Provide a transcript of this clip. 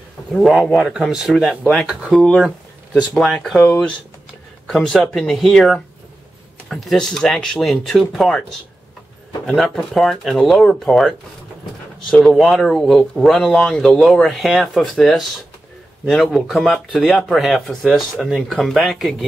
The raw water comes through that black cooler. This black hose comes up into here. This is actually in two parts, an upper part and a lower part. So the water will run along the lower half of this, then it will come up to the upper half of this and then come back again.